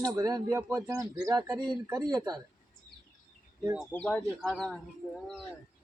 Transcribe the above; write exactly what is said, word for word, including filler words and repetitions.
બધાને બે પાંચ જણા ભેગા કરીને કરીએ તારે. મોઘુભાઈ દેખાતા નથી.